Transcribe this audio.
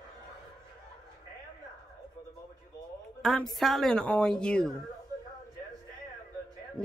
I'm telling on you.